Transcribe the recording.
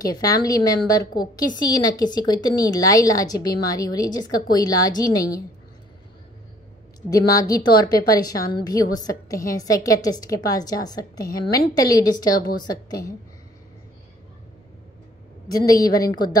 के family member को, किसी न किसी को इतनी लाइलाज बीमारी हो रही है जिसका कोई इलाज ही नहीं है। दिमागी तौर पे परेशान भी हो सकते हैं, साइकियाट्रिस्ट के पास जा सकते हैं, मेंटली डिस्टर्ब हो सकते हैं, ज़िंदगी भर इनको।